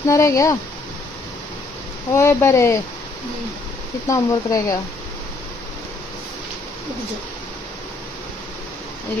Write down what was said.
कितना रह गया? ओए बरे, कितना होमवर्क रह गया? रुक जाओ।